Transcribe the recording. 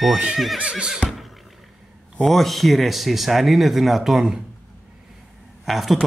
Όχι ρε εσείς. Όχι ρε εσείς, αν είναι δυνατόν. Αυτό το